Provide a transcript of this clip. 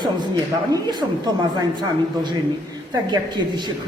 Są z nieba, oni nie są pomazańcami bożymi, tak jak kiedyś.